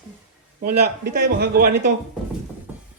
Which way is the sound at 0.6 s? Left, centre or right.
Right.